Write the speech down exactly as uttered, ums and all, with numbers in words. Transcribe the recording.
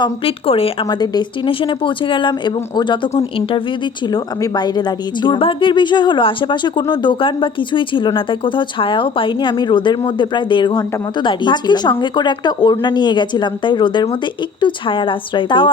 Complete করে আমাদের ডেস্টিনেশনে পৌঁছে গেলাম এবং ও যতক্ষণ ইন্টারভিউ দিচ্ছিল, আমি বাইরে দাঁড়িয়েছি। দুর্ভাগ্যের বিষয় হলো, আশেপাশে কোনো দোকান বা কিছুই ছিল না, তাই কোথাও ছায়াও পাইনি। আমি রোদের মধ্যে প্রায় দেড় ঘন্টা মতো দাঁড়িয়ে। সঙ্গে করে একটা ওড়না নিয়ে গেছিলাম, তাই রোদের মধ্যে একটু ছায়ার আশ্রয়। তাও।